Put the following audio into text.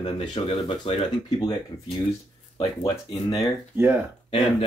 And then they show the other books later. I think people get confused, like what's in there. Yeah. And